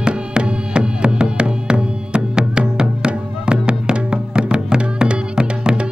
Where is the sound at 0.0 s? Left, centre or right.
Right.